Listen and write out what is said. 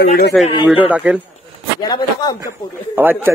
Video टाकेल. आवाज.